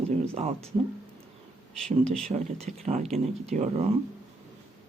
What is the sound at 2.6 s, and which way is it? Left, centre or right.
Speech, right.